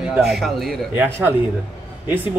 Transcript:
É a chaleira. É a chaleira. Esse